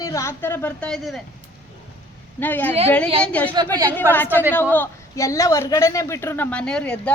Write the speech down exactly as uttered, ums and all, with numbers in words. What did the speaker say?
ನೀರು ಆ ಥರ ಬರ್ತಾ ಇದ್ದಿದೆ. ನಾವ್ ಯಾ- ಬೆಳಿಗ್ಗೆ ಎಷ್ಟು ಬಿಟ್ಟಿದೀವಿ ಆಚೆ ನಾವು ಎಲ್ಲ ಹೊರ್ಗಡೆನೆ ಬಿಟ್ರು ನಮ್ಮ ಮನೆಯವ್ರು ಎದ್ದ.